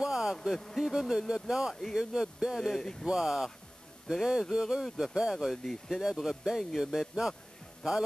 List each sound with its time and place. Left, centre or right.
0.0 s a sound: centre
0.6 s speech: centre
0.9 s speech: centre
1.8 s speech: centre
2.1 s speech: centre
2.8 s speech: centre
3.1 s speech: centre
5.6 s speech: centre
5.9 s speech: centre